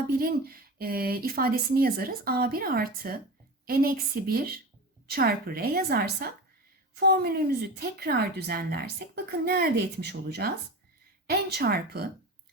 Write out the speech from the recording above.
A1'in ifadesini yazarız. A1 artı n-1 çarpı R yazarsak, formülümüzü tekrar düzenlersek bakın ne elde etmiş olacağız? N çarpı